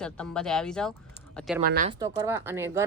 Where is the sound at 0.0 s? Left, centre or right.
Centre.